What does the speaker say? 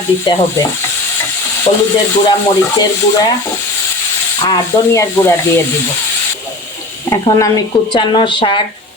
দিতে হবে। হলুদের গুঁড়া, মরিচের গুঁড়া আর ধনিয়ার গুঁড়া দিয়ে দিব। এখন আমি কুচানো শাক।